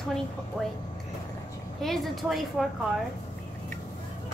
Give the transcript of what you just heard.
24, wait. Here's the 24 card.